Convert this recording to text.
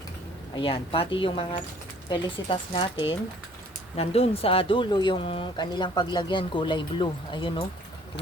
Ayan, pati yung mga Felicitas natin, nandun sa dulo yung kanilang paglagyan, kulay blue. Ayun oh.